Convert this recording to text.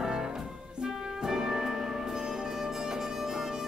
To the screen.